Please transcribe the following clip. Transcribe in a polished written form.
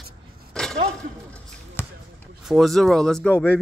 4-0. Let's go, baby.